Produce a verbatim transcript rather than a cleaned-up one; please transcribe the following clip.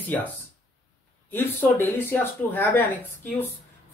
It's so delicious to have an excuse.